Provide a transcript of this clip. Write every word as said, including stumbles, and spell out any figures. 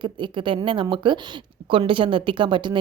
തന്നെ നമുക്ക് കൊണ്ടു ചെന്നെത്തിക്കാൻ പറ്റുന്ന.